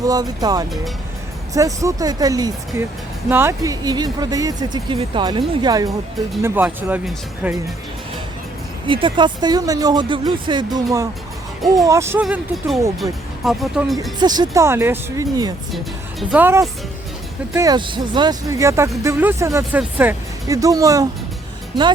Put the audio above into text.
Була в Італії. Це суто італійський напій, і він продається тільки в Італії. Ну, я його не бачила в інших країнах. І така стою на нього, дивлюся і думаю: о, а що він тут робить? А потім, це ж Італія, ж Венеція. Зараз теж, знаєш, я так дивлюся на це все і думаю,